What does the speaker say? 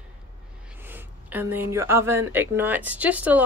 And then your oven ignites just a